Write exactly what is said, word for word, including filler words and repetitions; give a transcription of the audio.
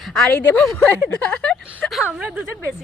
আর এই দেবময়দার, আমরা দুজন বেশি।